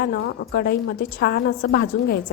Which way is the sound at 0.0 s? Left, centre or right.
Left.